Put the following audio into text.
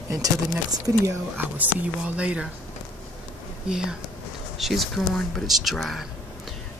Until the next video, I will see you all later. Yeah, she's growing, but it's dry.